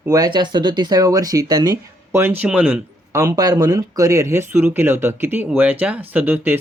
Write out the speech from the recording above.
वयाच्या 37व्या वर्षी त्यांनी पंच म्हणून, अंपायर म्हणून करिअर हे सुरू केलं होतं. किती? वयाच्या 37.